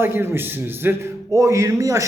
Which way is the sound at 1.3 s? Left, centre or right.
Right.